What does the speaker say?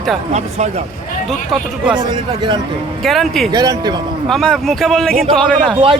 এটা? 6 দাঁত। দুধ কতটুকু আছে? 15 litre guarantee. Guarantee? Guarantee মামা। মামা মুখে বললে কিন্তু হবে না। দোয়াই।